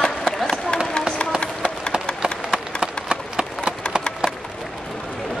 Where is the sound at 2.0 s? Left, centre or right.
Centre.